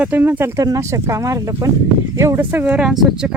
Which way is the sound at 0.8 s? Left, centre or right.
Right.